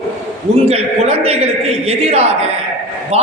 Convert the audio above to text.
உங்கள் குழந்தைகளுக்கு எதிராக.